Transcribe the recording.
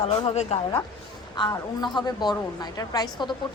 Colour হবে গায়রা, আর ওড়না হবে বড় ওড়না। এটার প্রাইস কত পড়ছে?